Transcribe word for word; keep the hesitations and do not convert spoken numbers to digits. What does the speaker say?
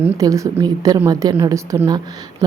తెలుసు. మీ ఇద్దరి మధ్య నడుస్తున్న.